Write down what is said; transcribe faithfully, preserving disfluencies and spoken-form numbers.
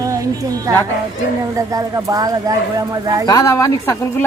ఇంత ఇంత తిని ఉండదాలుగా బాగా దాగి గుడమ్మ దాగి. కాదవ్వా, నీకు సకులు.